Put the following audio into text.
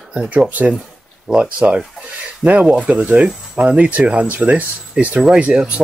And it drops in like so. Now what I've got to do, and I need two hands for this, is to raise it up.